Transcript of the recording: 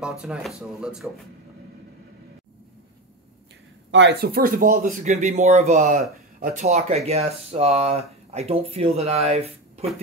About tonight, so let's go. All right, so first of all, this is going to be more of a talk, I guess. I don't feel that I've put